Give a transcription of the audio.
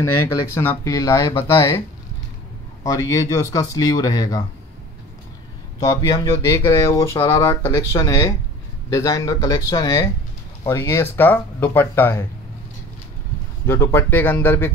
नए कलेक्शन आपके लिए लाए बताए। और ये जो इसका स्लीव रहेगा। तो अभी हम जो देख रहे हैं वो शरारा कलेक्शन है, डिज़ाइनर कलेक्शन है। और ये इसका दुपट्टा है, जो दुपट्टे के अंदर भी।